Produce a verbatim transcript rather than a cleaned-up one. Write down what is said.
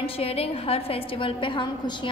Sharing. हर festival पे हम खुशियाँ।